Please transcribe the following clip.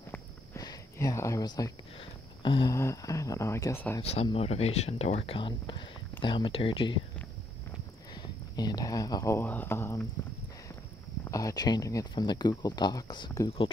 Yeah, I was like, I don't know, I guess I have some motivation to work on thaumaturgy and how changing it from the Google Docs, Google.